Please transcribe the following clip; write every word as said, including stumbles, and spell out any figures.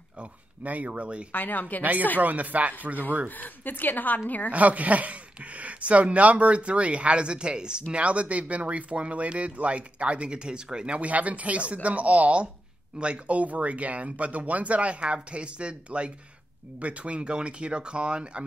Oh, now you're really... I know, I'm getting excited. Now you're throwing the fat through the roof. It's getting hot in here. Okay. So number three, how does it taste? Now that they've been reformulated, like, I think it tastes great. Now, we haven't tasted so them all, like, over again, but the ones that I have tasted, like, between going to KetoCon, I mean,